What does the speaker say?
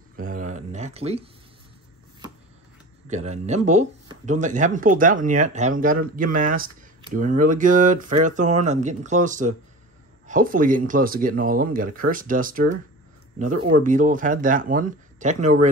Got a Nacli. Got a Nimble. Haven't pulled that one yet. Haven't got a Yamask. Doing really good. Ferrothorn. I'm getting close to, hopefully getting close to getting all of them. Got a Cursed Duster. Another Orbeetle. I've had that one. Techno.